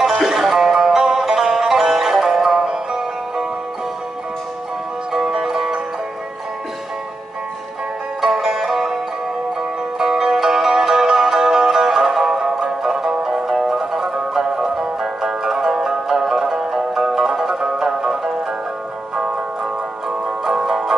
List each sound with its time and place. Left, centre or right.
0.2 s music: centre
5.4 s music: centre
8.2 s music: centre
9.9 s music: centre
19.1 s music: right
20.4 s music: centre